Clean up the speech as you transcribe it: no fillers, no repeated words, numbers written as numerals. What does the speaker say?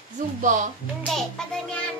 Zumba. Hindi. Padamihan.